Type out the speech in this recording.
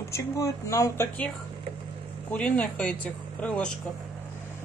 Супчик будет на вот таких куриных этих крылышках.